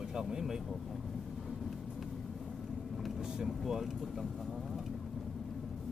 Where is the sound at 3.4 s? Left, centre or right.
Centre.